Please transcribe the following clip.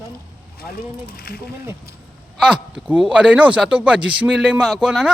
Mali na ni 5 mil ni. Ah, ku aday no sa ato pa 10,000 lang makuha na.